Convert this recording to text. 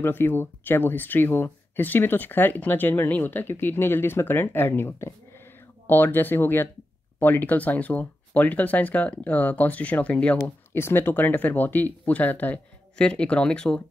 Geography हो, चाहे वो हिस्ट्री हो। हिस्ट्री में तो खैर इतना चेंजमेंट नहीं होता क्योंकि इतने जल्दी इसमें करंट ऐड नहीं होते। और जैसे हो गया पॉलिटिकल साइंस हो, पॉलिटिकल साइंस का कॉन्स्टिट्यूशन ऑफ इंडिया हो, इसमें तो करंट अफेयर बहुत ही पूछा जाता है। फिर इकोनॉमिक्स हो।